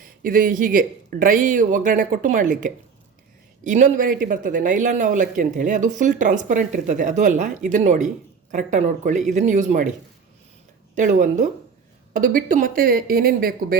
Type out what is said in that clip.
ಇದು ಹೀಗೆ ಡ್ರೈ ಒಗ್ಗರಣೆ ಕೊಟ್ಟು ಮಾಡಲಿಕ್ಕೆ. ಇನ್ನೊಂದು ವೆರೈಟಿ ಬರ್ತದೆ ನೈಲಾನ್ ಅವಲಕ್ಕಿ ಅಂಥೇಳಿ, ಅದು ಫುಲ್ ಟ್ರಾನ್ಸ್ಪರೆಂಟ್ ಇರ್ತದೆ, ಅದು ಅಲ್ಲ. ಇದನ್ನು ನೋಡಿ, ಕರೆಕ್ಟಾಗಿ ನೋಡ್ಕೊಳ್ಳಿ, ಇದನ್ನು ಯೂಸ್ ಮಾಡಿ ತೆಳು ಒಂದು. ಅದು ಬಿಟ್ಟು ಮತ್ತೆ ಏನೇನು ಬೇಕು ಬೇರೆ.